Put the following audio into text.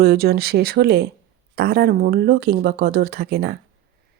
প্রয়োজন শেষ হলে তার আর মূল্য কিংবা কদর থাকে না।